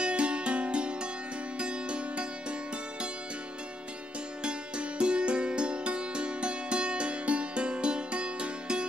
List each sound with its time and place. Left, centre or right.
0.0 s music: right
4.4 s music: right